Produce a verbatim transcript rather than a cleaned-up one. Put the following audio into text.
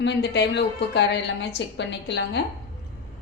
நம்ம இந்த டைமில் உப்பு காரம் எல்லாமே செக் பண்ணிக்கலாங்க.